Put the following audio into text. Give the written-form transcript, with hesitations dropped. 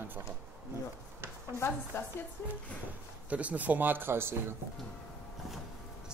Einfacher. Ja. Und was ist das jetzt hier? Das ist eine Formatkreissäge.